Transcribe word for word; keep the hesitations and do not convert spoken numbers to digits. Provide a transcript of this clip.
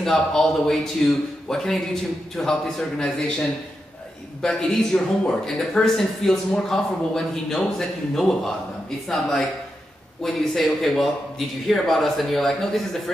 Up all the way to what can I do to, to help this organization? But it is your homework, and the person feels more comfortable when he knows that you know about them. It's not like when you say, okay, well, did you hear about us? And you're like, no, this is the first.